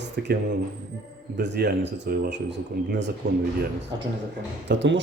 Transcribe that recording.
З таким бездіяльністю цією вашою незаконною діяльністю. А що незаконно? Та тому.